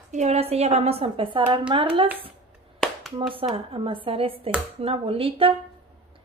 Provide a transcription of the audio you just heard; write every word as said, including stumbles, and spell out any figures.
Y ahora sí ya vamos a empezar a armarlas. Vamos a amasar este, una bolita.